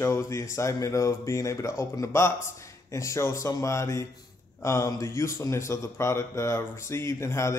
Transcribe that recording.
Shows the excitement of being able to open the box and show somebody the usefulness of the product that I've received and how they.